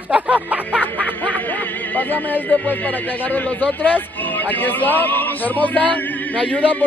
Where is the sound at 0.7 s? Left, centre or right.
Left.